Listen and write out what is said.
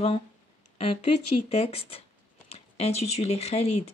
Un petit texte intitulé Khalid.